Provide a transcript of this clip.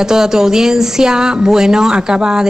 A toda tu audiencia. Bueno, acaba de